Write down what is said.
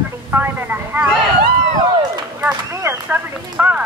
75 and a half. Judge Villa, 75.